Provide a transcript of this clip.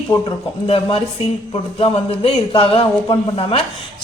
போட்டிருக்கோம். இந்த மாதிரி சீல் போட்டு தான் வந்தது. இதுக்காக தான் ஓப்பன் பண்ணாமல்.